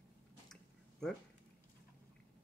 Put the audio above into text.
What?